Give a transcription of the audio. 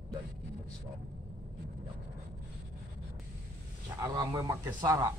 Dari Islam. Cara memakai sara.